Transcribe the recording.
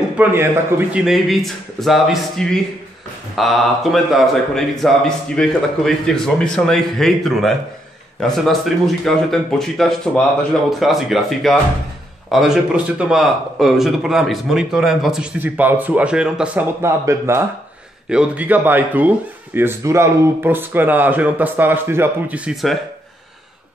Úplně takový ti nejvíc závistiví a komentáře jako nejvíc závistivých a takových těch zlomyslných hejtrů, ne? Já jsem na streamu říkal, že ten počítač, co má, takže tam odchází grafika, ale že prostě to má, že to prodám i s monitorem 24 palců a že jenom ta samotná bedna je od Gigabyteu, je z Duralu prosklená, že jenom ta stála 4,5 tisíce.